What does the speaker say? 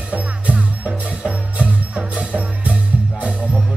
กราบขอบพระคุณ